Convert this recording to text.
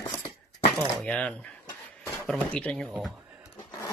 Oh, yan. Para makita nyo, oh.